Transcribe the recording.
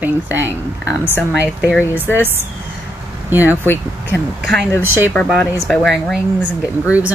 Thing. So my theory is this, you know, if we can kind of shape our bodies by wearing rings and getting grooves